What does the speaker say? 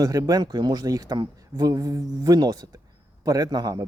Гребенкою можна їх там виносити вперед ногами.